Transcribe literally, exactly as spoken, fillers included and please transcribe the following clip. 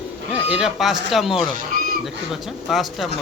হ্যাঁ, এটা পাঁচটা মোরগ দেখতে পাচ্ছেন, পাঁচটা।